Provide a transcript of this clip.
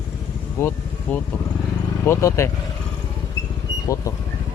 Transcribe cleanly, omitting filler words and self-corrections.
Good photo. Photo te. Photo.